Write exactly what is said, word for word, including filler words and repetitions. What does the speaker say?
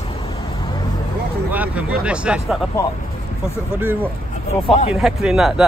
What happened? What did they say? At the park. For, for doing what? For fucking heckling that, that.